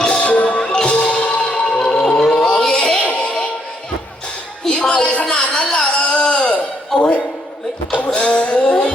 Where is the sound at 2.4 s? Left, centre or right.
Centre.